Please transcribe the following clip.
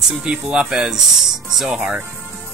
Some people up as Zohar.